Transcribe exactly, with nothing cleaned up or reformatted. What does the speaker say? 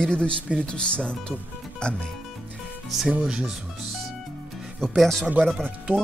E do Espírito Santo. Amém. Senhor Jesus, eu peço agora para todos.